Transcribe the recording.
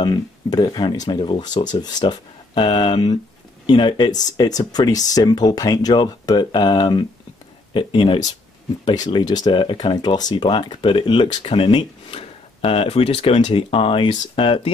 But apparently it's made of all sorts of stuff. You know, it's a pretty simple paint job, but you know, it's basically just a kind of glossy black, but it looks kind of neat. If we just go into the eyes, the